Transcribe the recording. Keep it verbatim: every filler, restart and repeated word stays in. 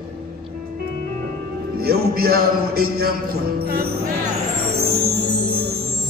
Nea ɛwɔ biara no enya nkwa.